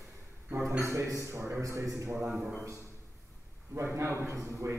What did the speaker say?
maritime space, to our airspace and to our land borders. Right now, because of the way